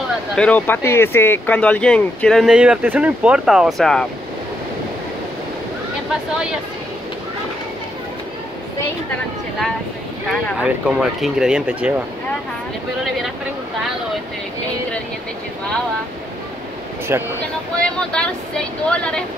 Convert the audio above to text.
Pero, Pati, cuando alguien quiere venir a divertirse, no importa, o sea. ¿Qué pasó, Jessy? 6 está la michelada, cara. A ver qué ingredientes lleva. Ajá. Pero le hubieras preguntado qué ingredientes llevaba. O sea, porque no podemos dar $6.